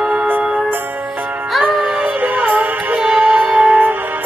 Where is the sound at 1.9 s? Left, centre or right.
Right.